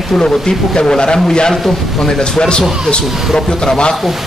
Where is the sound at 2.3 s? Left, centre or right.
Left.